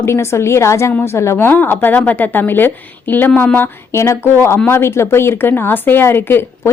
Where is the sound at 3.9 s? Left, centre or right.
Left.